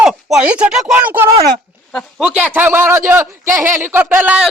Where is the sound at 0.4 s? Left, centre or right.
Right.